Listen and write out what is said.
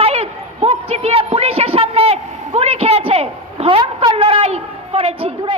বুক চিতিয়ে পুলিশের সামনে গুলি খেয়েছে, ভয়ঙ্কর লড়াই করেছি।